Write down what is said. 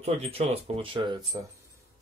В итоге что у нас получается?